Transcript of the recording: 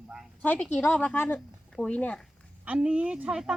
ใช้ไปกี่รอบแล้วคะปุ๋ยเนี่ย อันนี้ใช้ตั้ง